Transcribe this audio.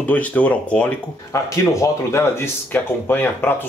de teor alcoólico. Aqui no rótulo dela diz que acompanha pratos